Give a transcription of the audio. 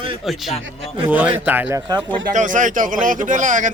โอ้ย ตายแล้วครับผม เจ้าใส่เจ้าก็รอคือดารากัน